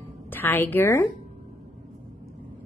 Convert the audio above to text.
Tiger.